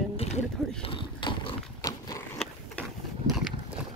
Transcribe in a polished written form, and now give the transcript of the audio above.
थोड़ी थोड़ी।